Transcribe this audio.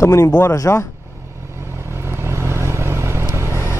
Tamo indo embora já.